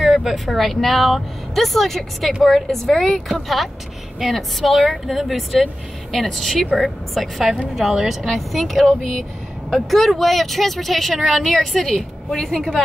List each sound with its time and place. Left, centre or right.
0.0 s a woman's voice: centre
7.9 s a woman's voice: centre
8.3 s a woman's voice: centre